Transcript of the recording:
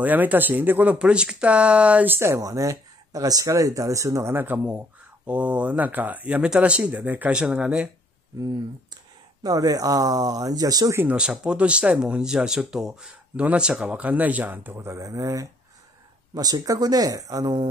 やめたし、で、このプロジェクター自体もね、なんか力入れてあれするのがなんかもう、なんかやめたらしいんだよね、会社のがね。うん。なので、ああ、じゃあ商品のサポート自体も、じゃあちょっとどうなっちゃうかわかんないじゃんってことだよね。まあ、せっかくね、